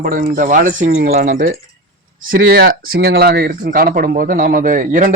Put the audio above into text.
இந்த வாழை சிங்கங்களானது சிறிய சிங்கங்களாக இருக்கும் காணப்படும் போது நாம் அது 2